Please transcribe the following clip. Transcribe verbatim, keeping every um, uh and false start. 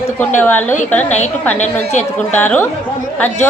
ఎత్తుకునే వాళ్ళు ఇక్కడ నైట్ పన్నెండు నుంచి ఎత్తుకుంటారు. ఆ.